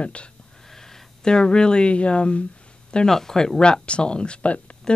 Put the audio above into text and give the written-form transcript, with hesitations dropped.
They're really, they're not quite rap songs, but